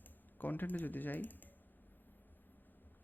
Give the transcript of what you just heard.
কন্টেন্টে যদি যাই।